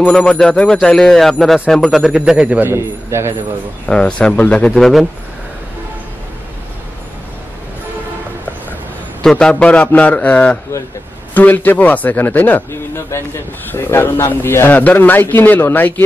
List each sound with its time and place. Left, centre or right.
0.0 s speech: centre
2.7 s a man's voice: right
3.8 s speech: centre
9.2 s speech: centre
12.9 s speech: left